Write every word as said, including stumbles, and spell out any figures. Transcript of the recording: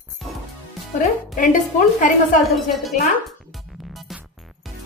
ஒரு ரெண்டு ஸ்பூன் கறி மசாலா தூள் சேர்த்துக்கலாம்.